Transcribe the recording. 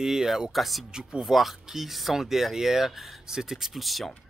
Aux caciques du pouvoir qui sont derrière cette expulsion.